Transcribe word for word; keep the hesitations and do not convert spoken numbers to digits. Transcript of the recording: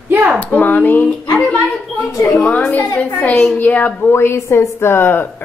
Yeah, boy. Mommy. Everybody point to Mommy's been saying yeah, boy since the